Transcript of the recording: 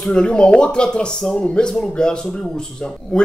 Ali uma outra atração no mesmo lugar sobre ursos. Né? O